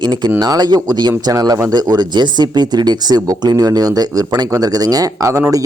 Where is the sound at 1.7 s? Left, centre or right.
Right.